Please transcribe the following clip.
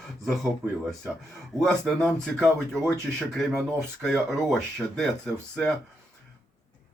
Захопилася. Власне, нам цікавить урочище Крем'яновська роща. Де це все?